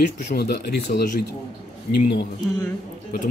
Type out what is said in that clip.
Видишь, почему надо риса ложить немного? Потому